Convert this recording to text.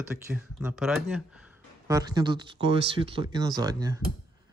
Такі на переднє верхнє додаткове світло і на заднє.